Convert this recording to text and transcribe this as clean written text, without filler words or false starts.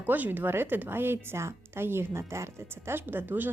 Також відварити 2 яйця та їх натерти. Це теж буде дуже